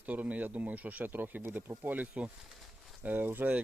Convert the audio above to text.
Сторони, я думаю, що ще трохи буде прополісу. Вже як